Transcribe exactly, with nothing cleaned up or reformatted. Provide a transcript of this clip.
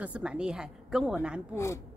这是蛮厉害，跟我南部。